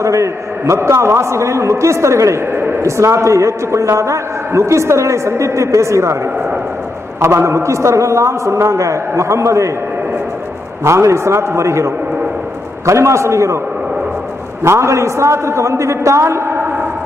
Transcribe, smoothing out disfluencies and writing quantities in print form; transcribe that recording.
அவர்கள் மக்கா வாசிகளில் முக்கியஸ்தர்களை, இஸ்லாத்தை ஏற்றுக்கொள்ளாத முக்கியஸ்தர்களை சந்தித்து பேசுகிறார்கள். அப்ப அந்த முக்கியஸ்தர்கள் எல்லாம் சொன்னாங்க, முஹம்மதே, நாங்கள் இஸ்லாத்துக்கு வருகிறோம், கலிமா சொல்கிறோம், நாங்கள் இஸ்லாத்திற்கு வந்துவிட்டால்